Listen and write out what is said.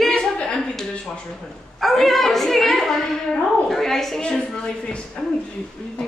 We just have to empty the dishwasher and put it. Are we icing it? No. Are we icing it? She's really face. I don't. Do you think?